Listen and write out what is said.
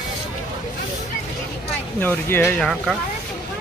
और ये है यहाँ का।